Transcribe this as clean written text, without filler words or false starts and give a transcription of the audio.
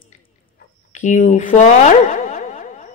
Q for.